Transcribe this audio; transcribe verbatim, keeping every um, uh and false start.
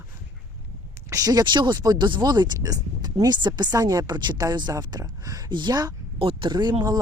Що якщо Господь дозволить, місце писання я прочитаю завтра. Я отримала.